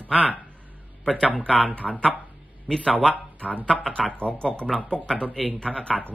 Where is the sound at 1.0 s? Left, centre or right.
Left.